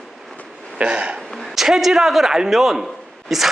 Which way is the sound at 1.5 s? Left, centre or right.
Centre.